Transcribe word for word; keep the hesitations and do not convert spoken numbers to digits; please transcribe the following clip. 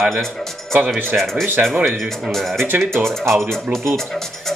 Wireless. Cosa vi serve? Vi serve un ricevitore audio Bluetooth.